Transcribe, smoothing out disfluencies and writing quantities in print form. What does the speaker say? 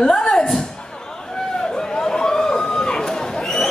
Love it!